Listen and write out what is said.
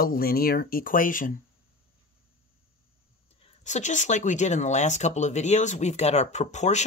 A linear equation. So just like we did in the last couple of videos, we've got our proportional